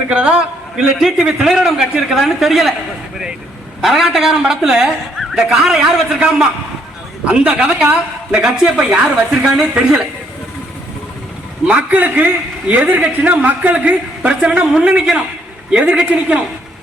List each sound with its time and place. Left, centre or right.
0.1 s a man's voice: centre
3.8 s a man's voice: centre
11.7 s a man's voice: right